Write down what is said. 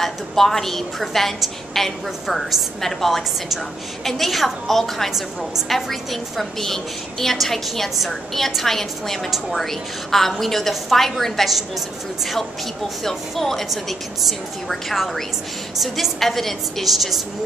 The body prevent and reverse metabolic syndrome. And they have all kinds of roles, everything from being anti-cancer, anti-inflammatory. We know the fiber in vegetables and fruits help people feel full, and so they consume fewer calories. So this evidence is just more.